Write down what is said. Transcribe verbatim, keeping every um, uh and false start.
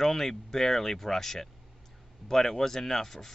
Only barely brush it, but it was enough.